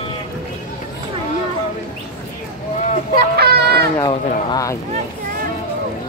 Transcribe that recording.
Ay, Dios.